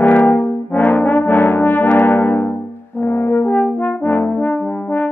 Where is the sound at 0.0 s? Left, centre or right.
Left.